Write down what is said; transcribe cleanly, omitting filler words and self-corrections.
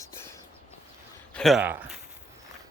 Ha.